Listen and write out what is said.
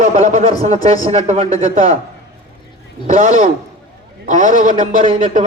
బల ప్రదర్శన చేసినటువంటి జత డ్రాలో 6వ నెంబర్ అయినటువంటి.